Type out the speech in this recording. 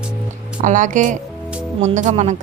అలాగే ముందుగా మనం